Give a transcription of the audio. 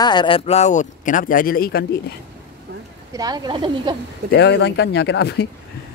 Air laut. Kenapa tidak ada ikan di? Tidak ada kelihatan ikan. Tidak ada ikannya, kenapa?